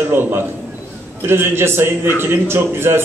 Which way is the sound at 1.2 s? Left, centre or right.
Right.